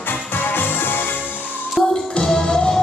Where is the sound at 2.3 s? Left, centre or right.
Left.